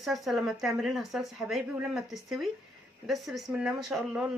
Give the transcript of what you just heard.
الصلصه لما بتعملي لها صلصه حبايبي ولما بتستوي، بس بسم الله ما شاء الله.